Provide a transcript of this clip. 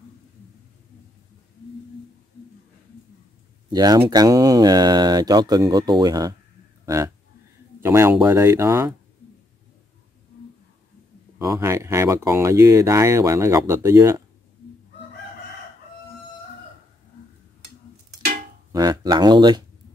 Dám cắn chó cưng của tôi hả? Nè, cho mấy ông bơi đi đó. Đó, hai ba con ở dưới đáy các bạn, nó gọc địch ở dưới. Nè, lặn luôn đi.